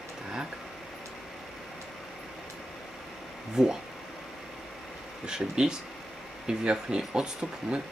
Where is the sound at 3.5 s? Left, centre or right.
Centre.